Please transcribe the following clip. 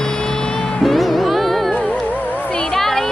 สีดาลี